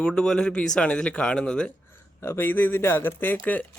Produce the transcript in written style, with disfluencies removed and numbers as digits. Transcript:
Would പോലൊരു പീസാണ് ഇതിൽ കാണുന്നത്. അപ്പോൾ ഇത് ഇതിന്റെ അകത്തേക്ക്